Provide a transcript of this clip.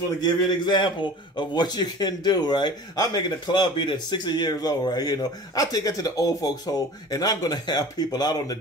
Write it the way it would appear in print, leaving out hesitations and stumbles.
Want to give you an example of what you can do, right? I'm making a club beat at 60 years old, right? You know, I take it to the old folks' home, and I'm going to have people out on the